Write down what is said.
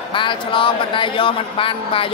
បាល់ឆ្លងប៉ុន្តែយកមិនបានបាទ។